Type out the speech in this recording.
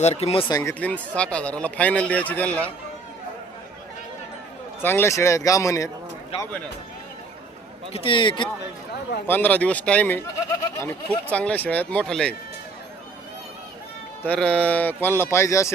हजार किंमत सांगितली आणि 60,000ला फायनल द्यायची त्यांना. चांगल्या शेळ्या आहेत, गामण आहेत. किती किती 15 दिवस टाईम आहे आणि खूप चांगल्या शेळ्या आहेत, मोठ्याल्या आहेत. तर कोणाला पाहिजे असेल.